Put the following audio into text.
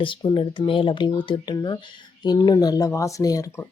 Spoon எடுத்து மேலே அப்படியே ஊற்றி விட்டோம்னா இன்னும் நல்லா வாசனையாக இருக்கும்.